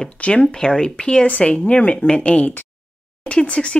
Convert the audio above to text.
Jim Perry, PSA, near mint, mint 8. 1960.